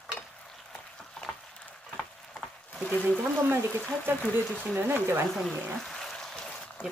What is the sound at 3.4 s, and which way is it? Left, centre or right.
Speech, right.